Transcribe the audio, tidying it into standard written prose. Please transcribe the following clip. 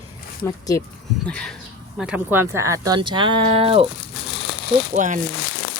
มาเก็บนะคะ มาทำความสะอาดตอนเช้า ทุกวัน